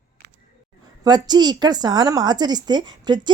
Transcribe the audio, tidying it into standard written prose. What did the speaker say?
వచ్చి ఇక్కడ స్నానం ఆచరిస్తే ప్రత్యేక.